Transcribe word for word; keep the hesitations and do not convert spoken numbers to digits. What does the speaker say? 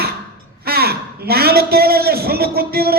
ಹಾ. ನಾಮ ತೋಳದೆ ಸುಮ್ಮ ಕೂತಿದ್ರು.